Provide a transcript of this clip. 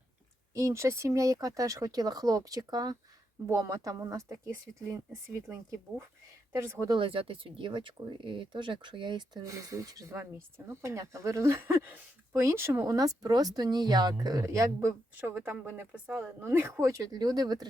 Інша сім'я, яка теж хотіла хлопчика, Бома там у нас такий світленький був, теж згодилась взяти цю дівочку, і теж, якщо я її стерилізую через 2 місяці. Ну, понятно, ви розумієте, по-іншому у нас просто ніяк. Як би, що ви там би не писали, ну не хочуть люди витрачати.